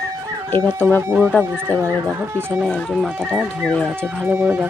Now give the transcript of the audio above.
এবার তোমরা পুরোটা বুঝতে পারবে। দেখো পিছনে একজন মাথাটা ধরে আছে, ভালো করে দেখো।